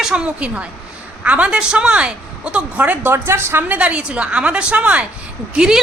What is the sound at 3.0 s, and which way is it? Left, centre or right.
Speech, right.